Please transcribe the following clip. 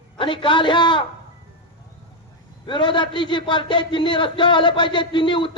आणि काल ह्या विरोधातली जी पार्टी आहे, त्यांनी रस्त्यावर आलं पाहिजे, त्यांनी.